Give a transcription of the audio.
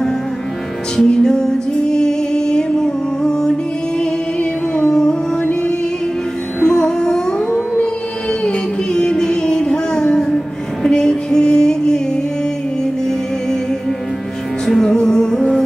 ছিল যে মনে মনে মনে কি দ্বিধা রেখে গেলে।